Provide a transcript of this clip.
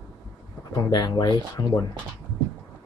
ทองแดงไว้ข้างบน